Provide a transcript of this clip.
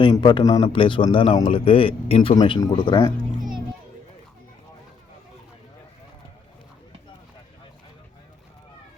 இம்பார்ட்டண்டான பிளேஸ் வந்தால் நான் உங்களுக்கு இன்ஃபர்மேஷன் கொடுக்குறேன்.